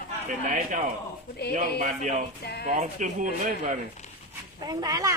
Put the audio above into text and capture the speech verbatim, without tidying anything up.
เป็นไดเจ้าย่องบาทเดียวกองจุดพูดเลยบ่นี่ เป็นไงล่ะ